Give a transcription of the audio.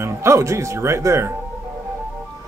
Oh, geez, you're right there.